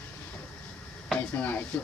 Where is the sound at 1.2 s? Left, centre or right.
Left.